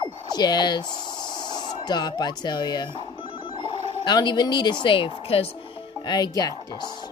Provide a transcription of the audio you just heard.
Just stop, I tell ya. I don't even need a save, because I got this.